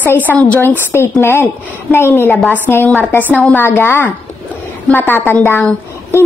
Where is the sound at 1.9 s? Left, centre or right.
Left.